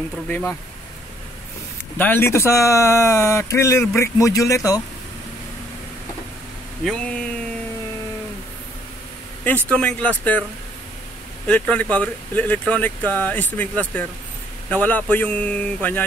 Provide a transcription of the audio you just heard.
Yung problema. Dahil dito sa trailer brake module nito, yung instrument cluster, electronic instrument cluster, nawala po yung kanya.